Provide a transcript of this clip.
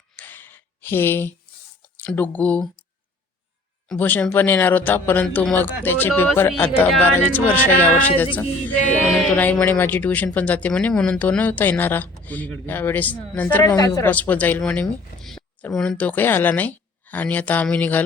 हे डुग्गू भूषण पण येणार होता, परंतु मग त्याचे पेपर, आता 12वीचं वर्ष आहे यावर्षी त्याचं, म्हणून तो नाही म्हणे, माझी ट्युशन पण जाते म्हणे, म्हणून तो नव्हता येणारा यावेळेस. नंतर मम्मी पप्पासोबत जाईल म्हणे मी, तर म्हणून तो काही आला नाही. आणि आता आम्ही निघालो.